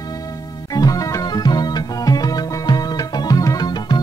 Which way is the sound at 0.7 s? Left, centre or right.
Left.